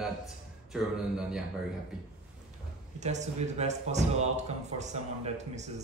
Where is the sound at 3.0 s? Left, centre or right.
Right.